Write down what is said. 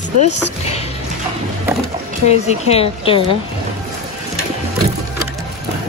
This crazy character.